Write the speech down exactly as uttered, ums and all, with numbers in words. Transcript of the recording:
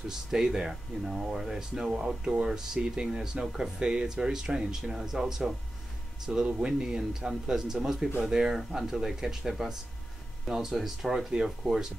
To stay there, you know, or there's no outdoor seating, there's no cafe. It's very strange, you know. It's also it's a little windy and unpleasant. So most people are there until they catch their bus. And also historically, of course,